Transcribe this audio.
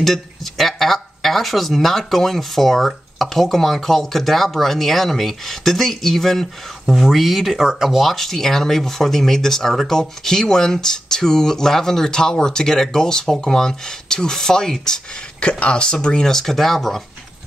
Ash was not going for a Pokemon called Kadabra in the anime. Did they even read or watch the anime before they made this article? He went to Lavender Tower to get a ghost Pokemon to fight Sabrina's Kadabra.